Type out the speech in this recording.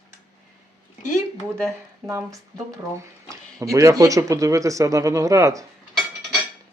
І буде нам добро. Ну, бо я хочу подивитися на виноград.